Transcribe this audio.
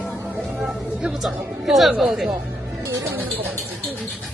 해보자. 괜찮은 것 같아. 좋아. 이름 있는 거 맞지?